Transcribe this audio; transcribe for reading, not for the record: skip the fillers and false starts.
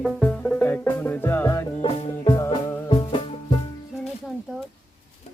এখন জানি কার। শোনো সন্তোষ।